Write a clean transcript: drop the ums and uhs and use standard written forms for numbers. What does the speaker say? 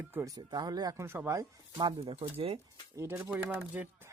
করছে। তাহলে এখন সবাই মাপ দিয়ে দেখো যে এটার পরিমাপ যে।